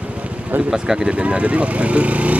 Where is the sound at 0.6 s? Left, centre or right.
Centre.